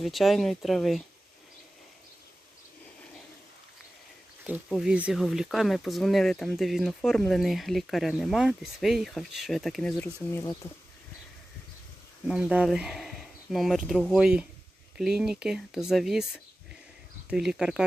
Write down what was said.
Звичайної трави. То повіз його в лікарню. Ми позвонили там, де він оформлений, лікаря нема, десь виїхав, чи що, я так і не зрозуміла. То нам дали номер другої клініки, то завіз. То лікарка.